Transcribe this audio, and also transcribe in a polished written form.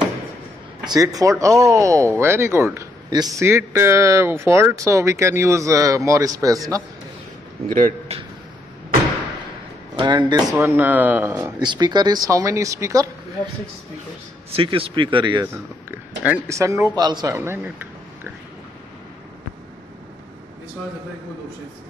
Seat fold. Oh, very good. Is seat fold, so we can use more space, no? Great. And this one speaker is how many speaker? We have 6 speakers. 6 speaker here. Okay. And sunroof also have, no, in it? Okay. This one is a very good option. It's